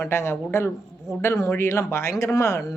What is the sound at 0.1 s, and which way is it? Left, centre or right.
A woman's voice, left.